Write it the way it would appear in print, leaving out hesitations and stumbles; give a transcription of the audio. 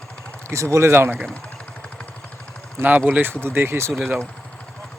কিছু বলে যাও না কেন? না বলে শুধু দেখেই চলে যাও।